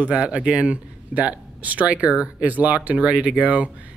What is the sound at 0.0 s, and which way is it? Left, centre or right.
A man's voice, right.